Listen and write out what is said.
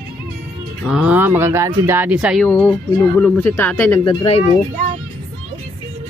Ah, magagalit si daddy sa'yo. Ginugulo mo si tatay, nagda-drive oh.